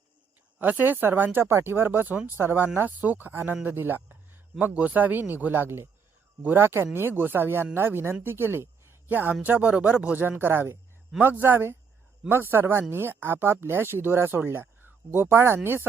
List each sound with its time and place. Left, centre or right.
0.6 s speech: right